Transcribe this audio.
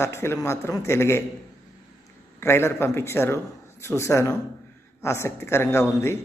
Short film మాత్రం తెలుగే. Trailer పంపించారు, చూశాను, ఆసక్తికరంగా ఉంది.